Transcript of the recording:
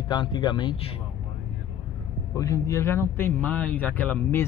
Tá antigamente. Hoje em dia já não tem mais aquela mesma.